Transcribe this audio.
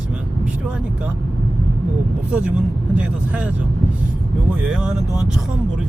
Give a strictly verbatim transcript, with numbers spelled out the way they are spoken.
필요하니까 뭐 없어지면 현장에서 사야죠. 요거 여행하는 동안 처음 물을.